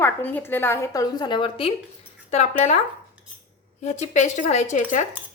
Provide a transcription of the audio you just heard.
वाटून घेतलेला आहे तळून झाल्यावरती. तर आपल्याला ह्याची पेस्ट घालायची ह्याच्यात.